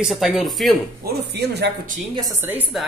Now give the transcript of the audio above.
Você está em Ouro Fino? Ouro Fino, Jacutinga, essas três cidades.